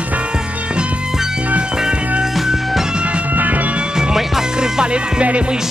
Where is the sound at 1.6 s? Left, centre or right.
Centre.